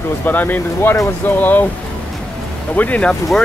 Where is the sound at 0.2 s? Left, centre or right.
Left.